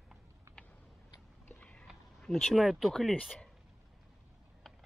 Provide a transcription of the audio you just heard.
Начинает только лезть.